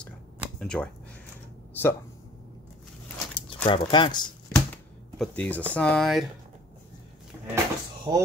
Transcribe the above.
Enjoy. So, let's grab our packs, put these aside, and just hold.